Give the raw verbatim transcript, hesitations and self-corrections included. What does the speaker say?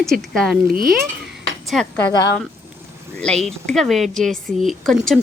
చిట్కా అండి. చక్కగా లైట్గా వేడి చేసి కొంచెం.